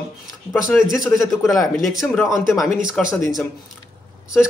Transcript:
प्रश्नले जे सोधेछ त्यो कुरालाई हामी लेख्छौँ र अन्त्यमा हामी निष्कर्ष दिन्छौँ। सो।